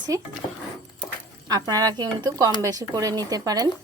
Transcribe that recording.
আপনারা কিন্তু কম বেশি করে নিতে পারেন।